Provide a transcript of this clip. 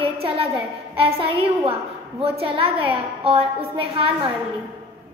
चला जाए। ऐसा ही हुआ, वो चला गया और उसने हार मान ली।